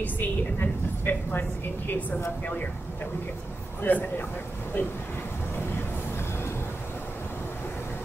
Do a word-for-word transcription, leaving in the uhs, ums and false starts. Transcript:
C, and then a fifth one in case of a failure that we could Yeah. send it out there.